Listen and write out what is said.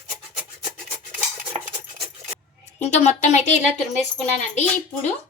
ఇంకా మొత్తం అయితే ఇలా తురిమేసుకున్నానండి. ఇప్పుడు.